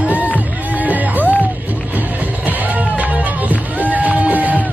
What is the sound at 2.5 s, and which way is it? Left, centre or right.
Music, right.